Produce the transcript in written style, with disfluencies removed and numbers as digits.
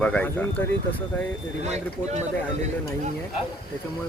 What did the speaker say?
अजून तरी तसं काही रिमांड रिपोर्टमध्ये आलेलं नाही आहे, त्याच्यामुळे.